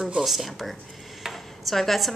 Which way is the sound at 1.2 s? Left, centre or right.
Centre.